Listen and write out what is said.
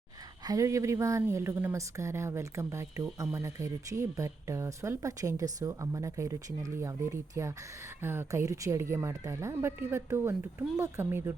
Hello everyone, ಎಲ್ರಿಗೂ ನಮಸ್ಕಾರ. Welcome back to ಅಮ್ಮನ ಕೈರುಚಿ. ಬಟ್ ಸ್ವಲ್ಪ ಚೇಂಜಸ್ಸು, ಅಮ್ಮನ ಕೈರುಚಿನಲ್ಲಿ ಯಾವುದೇ ರೀತಿಯ ಕೈರುಚಿ ಅಡುಗೆ ಮಾಡ್ತಾ ಇಲ್ಲ. ಬಟ್ ಇವತ್ತು ಒಂದು ತುಂಬ ಕಮ್ಮಿ ದುಡ್ಡು.